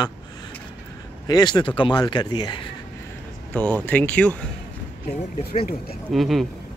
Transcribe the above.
ये इसने तो कमाल कर दिया है, तो thank you. Flavour different होता है।